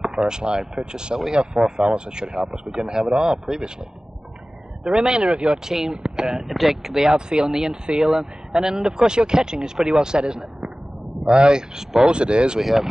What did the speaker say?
First-line pitchers. So we have four fellows that should help us. We didn't have it all previously. The remainder of your team, Dick, the outfield and the infield, and then, of course, your catching is pretty well set, isn't it? I suppose it is. We have